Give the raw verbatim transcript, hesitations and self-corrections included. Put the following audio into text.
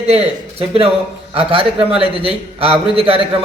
అయితే చెప్పినావో ఆ కార్యక్రమాలు అయితే చేయి, ఆ అభివృద్ధి కార్యక్రమాలు.